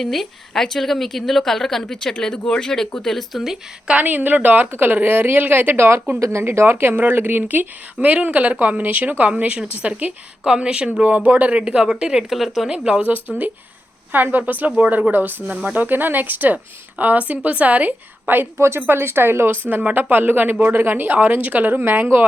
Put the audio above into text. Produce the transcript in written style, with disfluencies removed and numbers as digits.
యాక్చువల్గా మీకు ఇందులో కలర్ కనిపించట్లేదు, గోల్డ్ షేడ్ ఎక్కువ తెలుస్తుంది. కానీ ఇందులో డార్క్ కలర్, రియల్గా అయితే డార్క్ ఉంటుందండి. డార్క్ ఎమరాల్డ్ గ్రీన్కి maroon colour combination. Combination వచ్చేసరికి combination border red కాబట్టి రెడ్ కలర్తోనే బ్లౌజ్ వస్తుంది. హ్యాండ్ పర్పస్లో బోర్డర్ కూడా వస్తుంది అనమాట. ఓకేనా? నెక్స్ట్ సింపుల్ శారీ, పై పోచంపల్లి స్టైల్లో వస్తుందన్నమాట. పళ్ళు కానీ బోర్డర్ కానీ orange colour, mango.